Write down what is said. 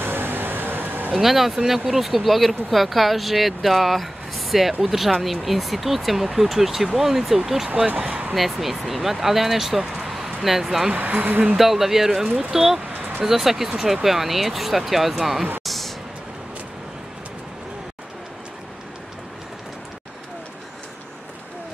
Gledala sam neku rusku blogerku koja kaže da se u državnim institucijama, uključujući bolnice u Turskoj, ne smije snimat, ali ja nešto ne znam da li da vjerujem u to. Za svaki slučaj koji ja neću, šta ti ja znam.